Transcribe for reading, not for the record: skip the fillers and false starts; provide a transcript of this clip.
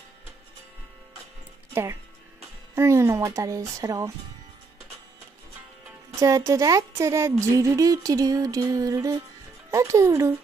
There. I don't even know what that is at all. Da da da da da do do do do do do do do do.